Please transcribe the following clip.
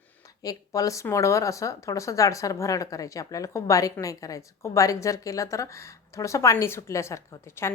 एक पल्स मोडवर असं थोडंसं जाडसर भरड करायची आपल्याला, खूप बारीक नाही करायचं. खूप बारीक जर केलं तर थोडंसं पाणी सुटल्यासारखं होते छान.